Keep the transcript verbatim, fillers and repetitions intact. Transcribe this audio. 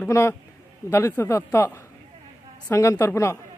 తరపున, దళిత దత్త సంఘం తరపున.